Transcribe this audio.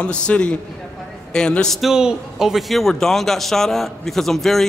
The city, and they're still over here where Don got shot at, because I'm very